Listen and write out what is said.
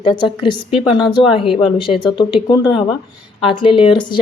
त्याचा क्रिस्पीपणा जो आहे बालुशाहीचा तो टिकून राहावा, आतले लेयर्स जे.